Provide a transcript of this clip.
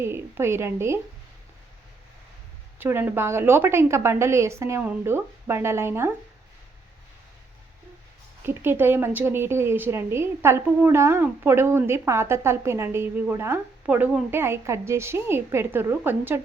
పోయిరండి. చూడండి బాగా లోపల ఇంకా బండలు వేస్తూనే ఉండు. బండలైనా కిటికీ అయితే మంచిగా నీట్గా చేసిరండి. తలుపు కూడా పొడవు ఉంది, పాత తలుపేనండి. ఇవి కూడా పొడవు ఉంటే అవి కట్ చేసి పెడుతుర్రు. కొంచెం.